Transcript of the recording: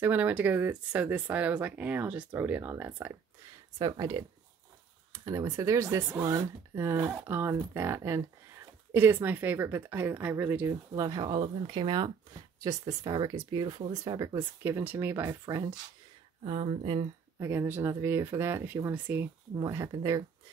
So when I went to go sew this side, I was like, I'll just throw it in on that side. So I did. And then so there's this one on that, and it is my favorite, but I really do love how all of them came out. Just this fabric is beautiful. This fabric was given to me by a friend. And again, there's another video for that if you want to see what happened there.